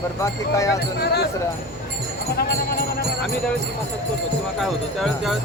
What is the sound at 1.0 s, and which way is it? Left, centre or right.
Speech, left.